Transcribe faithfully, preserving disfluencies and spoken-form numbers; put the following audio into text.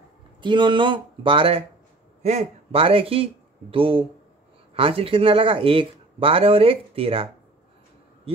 तीन और नौ बारह है, बारह की दो, हासिल कितना लगा एक, बारह और एक तेरह।